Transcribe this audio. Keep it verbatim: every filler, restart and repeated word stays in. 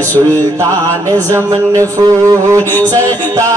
सुल्तान ज़मन फूल सरता।